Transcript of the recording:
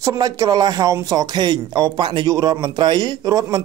សម្ដេចក្រឡាហោមសខេង ឧបនាយករដ្ឋមន្ត្រី រដ្ឋមន្